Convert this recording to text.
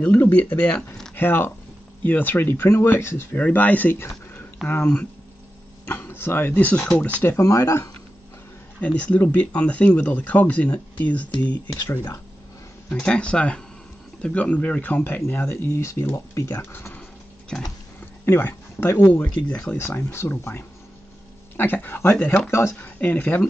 A little bit about how your 3D printer works. It's very basic. So this is called a stepper motor, and this little bit on the thing with all the cogs in it is the extruder. Okay, so they've gotten very compact now. That used to be a lot bigger. Okay, anyway, they all work exactly the same sort of way. Okay, I hope that helped, guys, and if you haven't